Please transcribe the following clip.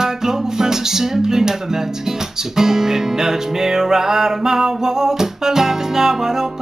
Global friends have simply never met. So poke me, nudge me right on my wall. My life is now wide open.